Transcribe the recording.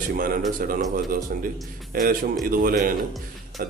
ഷിമാനോന്റെ Sedona 5000 ഏകദേശം ഇതുപോലെയാണ്.